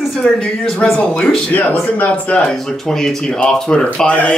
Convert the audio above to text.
To their New Year's resolutions. Yeah, look at Matt's dad. He's like 2018 off Twitter, 5